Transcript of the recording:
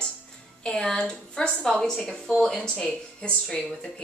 And first of all, we take a full intake history with the patient.